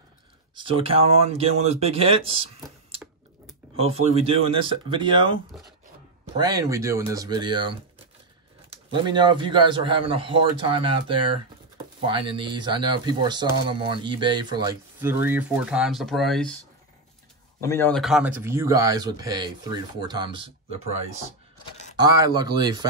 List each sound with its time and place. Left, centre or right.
0.6 s speech: centre
3.7 s speech: centre
6.3 s speech: centre
8.9 s speech: centre
17.6 s speech: centre
21.9 s speech: centre